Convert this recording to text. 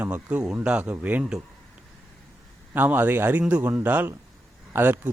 நமக்கு உண்டாக வேண்டும். நாம் அதை அறிந்து கொண்டால் அதற்கு